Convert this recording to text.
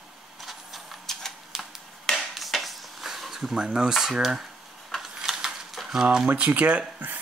Scoop my mouse here. What you get